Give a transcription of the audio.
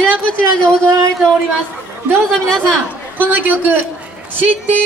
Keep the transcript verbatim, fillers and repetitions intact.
ちらこちらで踊られております。どうぞ皆さん、この曲知って。